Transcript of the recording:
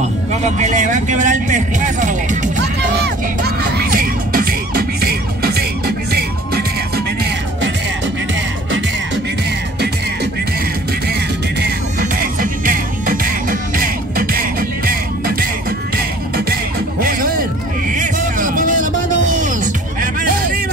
Como que le va a quebrar el pescuezo. Sí, sí, sí, sí, sí. Menea, menea, menea, menea, menea, menea, menea, menea, menea. Vamos a ver. Todo con la palma de las manos. La mano arriba.